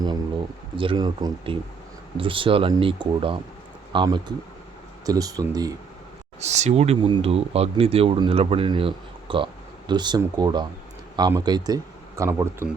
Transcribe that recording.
సమయంలో జరిగినటువంటి దృశ్యాలన్నీ కూడా ఆమెకు తెలుస్తుంది. శివుడి ముందు అగ్నిదేవుడు నిలబడిన యొక్క దృశ్యం కూడా ఆమెకైతే కనబడుతుంది.